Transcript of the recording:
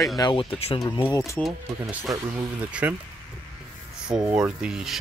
Right now with the trim removal tool, we're going to start removing the trim for the